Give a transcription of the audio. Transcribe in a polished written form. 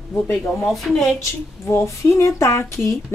Vou pegar um alfinete, vou alfinetar aqui.